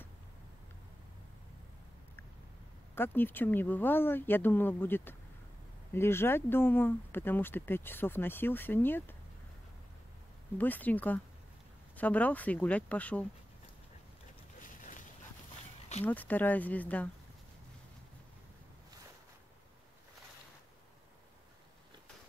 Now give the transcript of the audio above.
Как ни в чем не бывало, я думала, будет лежать дома, потому что 5 часов носился. Нет. Быстренько собрался и гулять пошел. Вот вторая звезда.